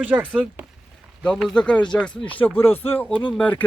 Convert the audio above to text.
Yapacaksın. Damızlık arayacaksın. İşte burası onun merkezi.